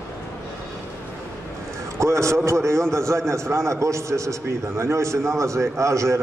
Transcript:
Koja se otvori i onda zadnja strana košnice se skida. Na njoj se nalaze AŽ.